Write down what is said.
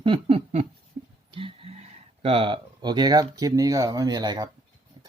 ก็โอเคครับ คลิปนี้ก็ไม่มีอะไรครับ